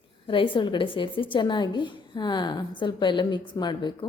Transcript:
Rice ಒಳಗಡೆ ಸೇರಿಸಿ ಚೆನ್ನಾಗಿ ಸ್ವಲ್ಪ ಎಲ್ಲ ಮಿಕ್ಸ್ ಮಾಡಬೇಕು.